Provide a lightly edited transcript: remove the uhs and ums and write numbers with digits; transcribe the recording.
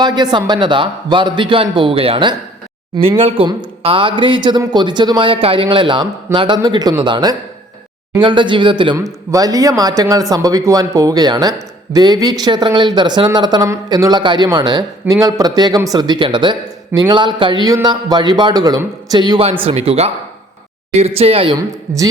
സൗഭാഗ്യസമ്പന്നത വർദ്ധിക്കാൻ പോവുകയാണ്. നിങ്ങൾക്കും ആഗ്രഹിച്ചതും കൊതിച്ചതുമായ കാര്യങ്ങളെല്ലാം നടന്നു കിട്ടുന്നതാണ്. നിങ്ങളുടെ ജീവിതത്തിലും വലിയ മാറ്റങ്ങൾ സംഭവിക്കുവാൻ പോവുകയാണ്. ദേവീക്ഷേത്രങ്ങളിൽ ദർശനം നടത്തണം എന്നുള്ള കാര്യമാണ് നിങ്ങൾ പ്രത്യേകം ശ്രദ്ധിക്കേണ്ടത്. നിങ്ങളാൽ കഴിയുന്ന വഴിപാടുകളും ചെയ്യുവാൻ ശ്രമിക്കുക. തീർച്ചയായും.